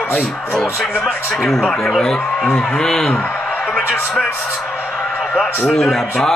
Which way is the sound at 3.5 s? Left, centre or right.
Left.